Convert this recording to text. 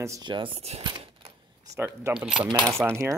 Let's just start dumping some mass on here.